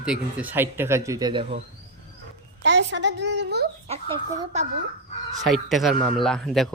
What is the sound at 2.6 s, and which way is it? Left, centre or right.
A child's voice, right.